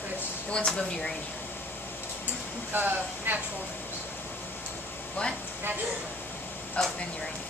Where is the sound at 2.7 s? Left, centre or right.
Right.